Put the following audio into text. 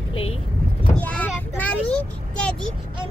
Play? Yeah, Mommy, Daddy, and